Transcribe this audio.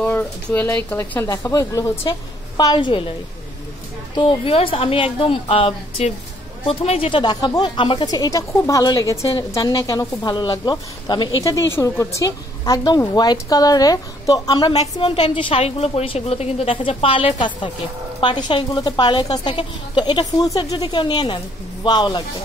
Jewellery collection দেখাবো, এগুলো হচ্ছে পার্ল জুয়েলারি। তো ভিউয়ার্স, আমি একদম যে প্রথমে যেটা দেখাবো, আমার কাছে এটা খুব ভালো লেগেছে, জানি না কেন খুব ভালো লাগলো, তো আমি এটা দিয়ে শুরু করছি। একদম হোয়াইট কালারের। তো আমরা ম্যাক্সিমাম টাইম যে শাড়িগুলো পরি সেগুলোতে কিন্তু দেখা যায় পার্লের কাজ থাকে, পাটের শাড়িগুলোতে পার্লের কাজ থাকে। তো এটা ফুল সেট যদি কেউ নিয়ে নেন, ওয়াও লাগবে।